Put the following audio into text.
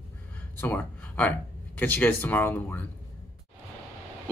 Somewhere. All right, catch you guys tomorrow in the morning.